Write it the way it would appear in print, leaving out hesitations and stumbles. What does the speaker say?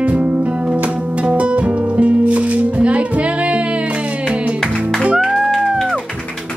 חגי פרץ!